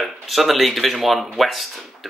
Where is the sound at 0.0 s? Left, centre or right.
Centre.